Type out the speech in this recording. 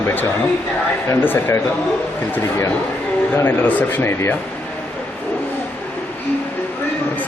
വെച്ചാണ് രണ്ട് സെറ്റായിട്ട് തിരിച്ചിരിക്കുകയാണ്. ഇതാണ് എന്റെ റിസപ്ഷൻ ഏരിയ.